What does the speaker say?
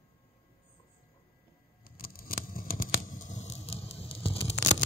(no speech)